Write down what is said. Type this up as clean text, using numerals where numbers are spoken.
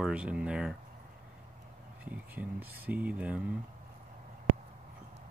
In there, if you can see them.